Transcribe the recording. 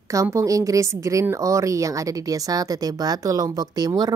Kampung Inggris Green Ori yang ada di Desa Tetebatu, Lombok Timur